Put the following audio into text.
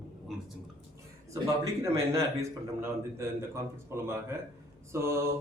So public நம்ம என்ன advice பண்ணுறோம்னா வந்து இந்த கான்ஃபரன்ஸ் மூலமாக, ஸோ.